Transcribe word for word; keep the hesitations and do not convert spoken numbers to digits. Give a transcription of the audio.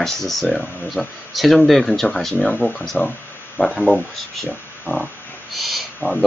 맛있었어요. 그래서 세종대 근처 가시면 꼭 가서 맛 한번 보십시오. 어, 어,